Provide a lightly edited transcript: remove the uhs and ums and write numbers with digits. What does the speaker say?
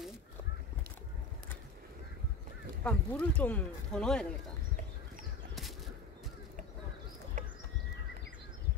약간 물을 좀 더 넣어야 되겠다.